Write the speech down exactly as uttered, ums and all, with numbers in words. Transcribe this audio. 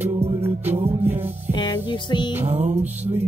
And you see